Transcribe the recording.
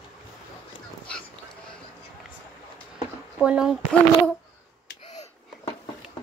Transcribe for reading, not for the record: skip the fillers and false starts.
Punong-puno.